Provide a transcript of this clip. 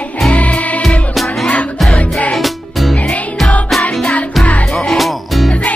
Hey, we're gonna have a good day. And ain't nobody gotta cry today.